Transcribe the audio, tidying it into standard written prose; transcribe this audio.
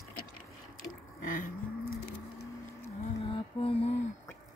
Apo mo.